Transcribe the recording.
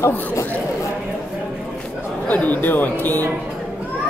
Oh. What are you doing, King?